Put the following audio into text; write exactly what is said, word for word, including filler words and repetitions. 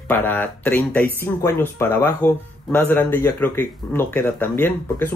Para treinta y cinco años para abajo. Más grande ya creo que no queda tan bien, porque es un